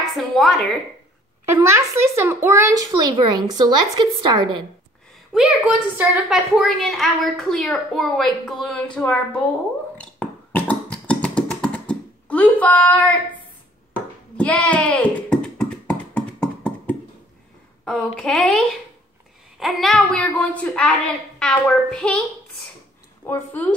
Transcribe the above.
And water. And lastly, some orange flavoring. So let's get started. We are going to start off by pouring in our clear or white glue into our bowl. Glue farts! Yay! Okay. And now we are going to add in our paint or food.